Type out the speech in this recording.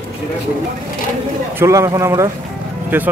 চললাম এখন আমরা স্টেশন।